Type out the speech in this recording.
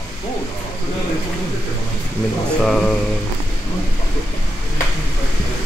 ごめんなさい。